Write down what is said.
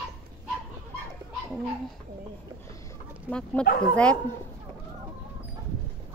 Mắc mất cái dép.